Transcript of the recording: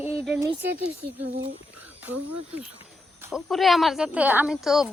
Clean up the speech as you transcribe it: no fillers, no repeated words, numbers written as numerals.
এটা নিচে দিছি, তুমি উপরে আমার যাতে আমি তো।